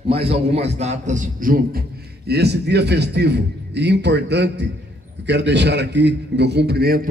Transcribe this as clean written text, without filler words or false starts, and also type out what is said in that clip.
Mais algumas datas junto. E esse dia festivo e importante, eu quero deixar aqui meu cumprimento.